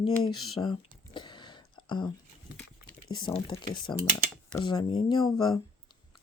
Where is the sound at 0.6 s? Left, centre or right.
Centre.